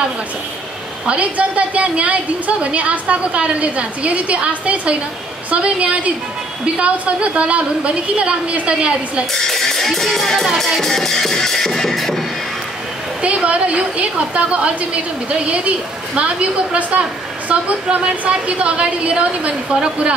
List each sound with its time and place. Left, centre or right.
1.0 s a woman's voice: right
9.3 s music: centre
13.2 s a woman's voice: right